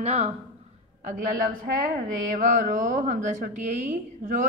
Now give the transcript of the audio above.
ना। अगला लफ्ज़ है रे व रो हमज़ा छोटी ई।